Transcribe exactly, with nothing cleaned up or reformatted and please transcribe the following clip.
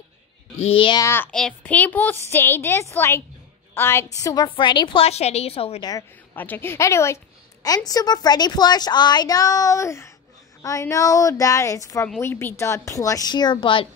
Yeah, if people say this, like, like Super Freddy plush, and he's over there watching. Anyways, and Super Freddy plush, I know, I know that it's from We Be Done Plush here, but.